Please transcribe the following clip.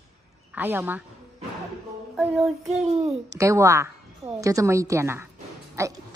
还有吗？哎呦，给你。给我啊？就这么一点呐。哎。